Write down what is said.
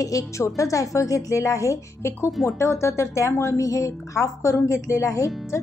एक छोटं जायफळ घेतलेलं आहे, हे खूप मोठं होतं तर त्यामुळे मी हे हाफ करून घेतलेलं आहे. जर